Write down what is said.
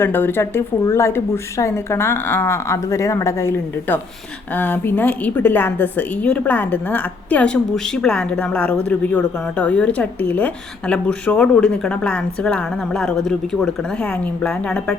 ഉണ്ട്. ഒരു ചട്ടി ഫുള്ളായിട്ട് ബുഷായി നിൽക്കണ അതുവരെ നമ്മുടെ കയ്യിലുണ്ട് കേട്ടോ. പിന്നെ ഈ പിടിലാന്തസ് ഈ ഒരു പ്ലാന്റിൽ നിന്ന് അത്യാവശ്യം ബുഷി പ്ലാന്റ് നമ്മൾ 60 രൂപയ്ക്ക് കൊടുക്കണം കേട്ടോ. ഈ ഒരു ചട്ടിയിൽ നല്ല ബുഷോടുകൂടി നിൽക്കുന്ന പ്ലാന്റ്സുകളാണ് നമ്മൾ 60 രൂപയ്ക്ക് കൊടുക്കുന്നത്. ഹാങ്ങിങ് പ്ലാന്റ് ആണ്.